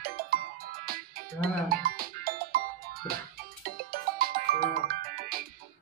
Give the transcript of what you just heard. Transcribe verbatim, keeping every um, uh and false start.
हाँ। हाँ।